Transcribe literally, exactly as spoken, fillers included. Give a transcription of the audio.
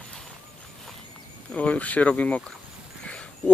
O, już się robi mokro.